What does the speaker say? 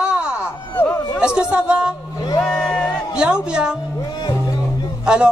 Est-ce que ça va ? Bien ou bien ? Alors,